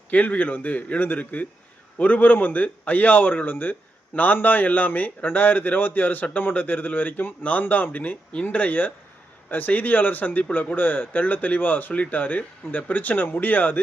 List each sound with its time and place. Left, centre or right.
0.1 s a man's voice: left